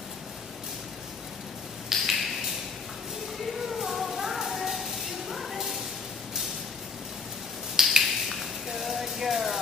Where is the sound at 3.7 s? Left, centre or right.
Centre.